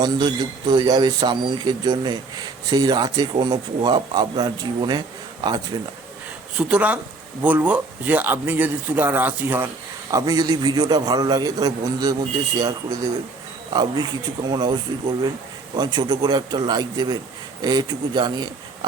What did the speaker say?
বন্ধযুক্ত হয়ে যাবে সাময়িকের জন্যে, সেই রাতে কোনো প্রভাব আপনার জীবনে আসবে না। সুতরাং বলবো যে আপনি যদি তুলা রাশি হন, আপনি যদি ভিডিওটা ভালো লাগে তাহলে বন্ধুদের মধ্যে শেয়ার করে দেবেন, আপনি কিছু কমন অবশ্যই করবেন এবং ছোটো করে একটা লাইক দেবেন, এইটুকু জানিয়ে।